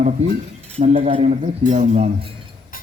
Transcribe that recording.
നടത്തി നല്ല കാര്യങ്ങളൊക്കെ ചെയ്യാവുന്നതാണ്.